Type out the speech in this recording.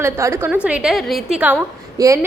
தடுக்கணும்னு சொல்லிட்டு ரித்திகாவும் என்ன.